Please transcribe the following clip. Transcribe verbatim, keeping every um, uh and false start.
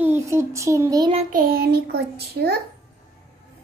తీసిచ్చింది, నాకు వేయనికొచ్చు.